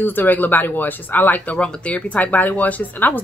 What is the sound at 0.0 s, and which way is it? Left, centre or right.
Speech, left.